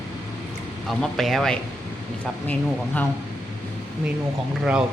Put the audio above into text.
เอามาแปะไว้ นี่ครับ เมนูของเฮา เมนูของเรา